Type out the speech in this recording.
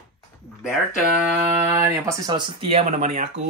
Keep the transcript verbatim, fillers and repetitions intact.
Burton yang pasti selalu setia menemani aku.